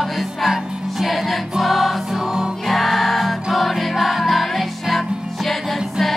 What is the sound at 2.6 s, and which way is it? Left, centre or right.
Music, centre.